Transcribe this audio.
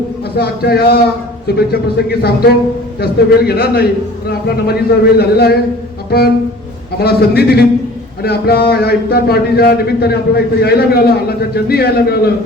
असं आजच्या या शुभेच्छा प्रसंगी सांगतो. जास्त वेळ घेणार नाही, कारण आपला नमाजीचा वेळ झालेला आहे. आपण आम्हाला संधी दिली आणि आपल्या या इफ्तार पार्टीच्या निमित्ताने आपल्याला इथं यायला मिळालं, अल्लाच्या चरणी यायला मिळालं.